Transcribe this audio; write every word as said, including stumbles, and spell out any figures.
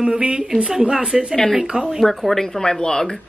Movie and sunglasses and, and prank calling. Recording for my vlog.